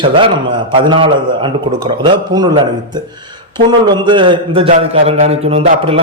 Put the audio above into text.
தான் நம்ம 14வது ஆண்டு கொடுக்குறோம். அதாவது பூணூல் அணிவித்து. பூணூல் வந்து இந்த ஜாதிக்காரங்க அணிக்கணும் வந்து அப்படிலாம்.